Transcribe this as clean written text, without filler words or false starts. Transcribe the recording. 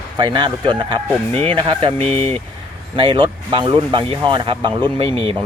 ไฟหน้ารถยนต์นะครับ ปุ่มนี้นะครับจะมี ในรถบางรุ่นบางยี่ห้อนะครับ บางรุ่นไม่มีบาง